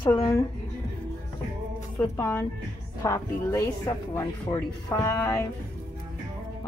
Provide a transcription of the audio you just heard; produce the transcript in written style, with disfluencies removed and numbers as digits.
Saloon slip-on poppy lace up, $145.